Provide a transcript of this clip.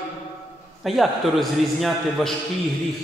А як то розрізняти важкий гріх?